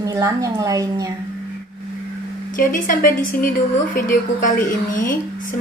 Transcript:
Cemilan yang lainnya. Jadi sampai di sini dulu videoku kali ini.